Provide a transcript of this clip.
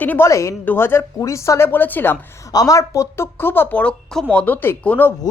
তিনি বলেন, 2020 সালে বলেছিলাম, আমার প্রত্যক্ষ বা পরোক্ষ মদতে কোনো।